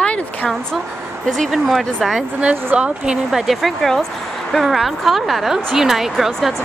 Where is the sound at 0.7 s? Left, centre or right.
Centre.